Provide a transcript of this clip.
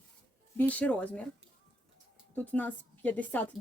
Більший розмір. Тут у нас 50.